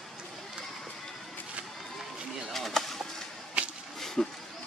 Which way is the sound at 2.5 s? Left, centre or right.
Centre.